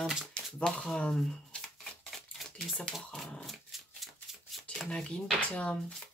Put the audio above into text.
Woche. Diese Woche. Die Energien bitte.